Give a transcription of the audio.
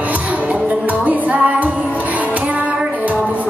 And I know he's lying, and I heard it all before.